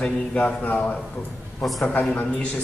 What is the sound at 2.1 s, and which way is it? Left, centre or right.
Speech, left.